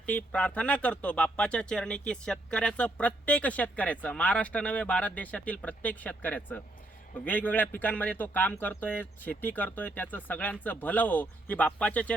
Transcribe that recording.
प्रार्थना करतो बाप्पाच्या चरणी की शेतकऱ्याचं, प्रत्येक शेतकऱ्याचं, महाराष्ट्र नव्हे भारत देशातील प्रत्येक शेतकऱ्याचं, वेगवेगळ्या पिकांमध्ये तो काम करतोय, शेती करतोय, त्याचं सगळ्यांचं भलं हो ही बाप्पाच्या चरणी.